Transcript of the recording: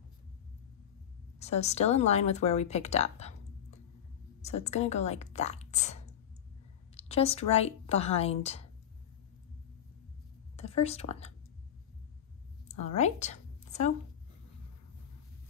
So still in line with where we picked up. So it's gonna go like that, just right behind the first one. All right, so.